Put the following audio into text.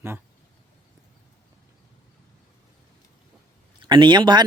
เนาะ อันนี้ยังบ่ทัน